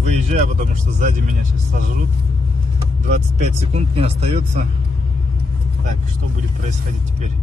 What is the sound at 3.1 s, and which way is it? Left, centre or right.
A man's voice, right.